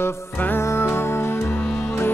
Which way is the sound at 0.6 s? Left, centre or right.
Left.